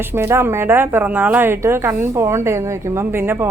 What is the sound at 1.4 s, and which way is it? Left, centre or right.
Speech, right.